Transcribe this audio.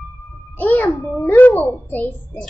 And Blue will taste it.